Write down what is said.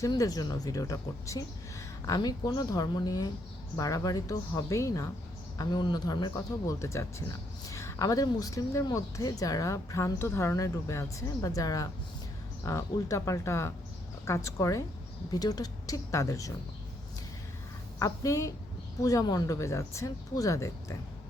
মুসলিমদের জন্য ভিডিওটা করছি। আমি কোনো ধর্ম নিয়ে বাড়াবাড়ি তো হবেই না, আমি অন্য ধর্মের কথাও বলতে চাচ্ছি না। আমাদের মুসলিমদের মধ্যে যারা ভ্রান্ত ধারণায় ডুবে আছে বা যারা উল্টাপাল্টা কাজ করে, ভিডিওটা ঠিক তাদের জন্য। আপনি পূজা মণ্ডপে যাচ্ছেন পূজা দেখতে।